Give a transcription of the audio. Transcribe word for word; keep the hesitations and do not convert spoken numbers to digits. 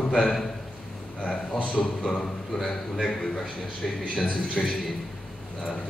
Grupę osób, które uległy właśnie sześć miesięcy wcześniej.